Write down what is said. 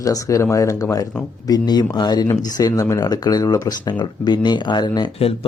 രസകരമായ രംഗമായിരുന്നു. ബിന്നിയും ആര്യനും ജിസേലും തമ്മിൽ അടുക്കളയിലുള്ള പ്രശ്നങ്ങൾ. ബിന്നി ആര്യനെ ഹെൽപ്പ്.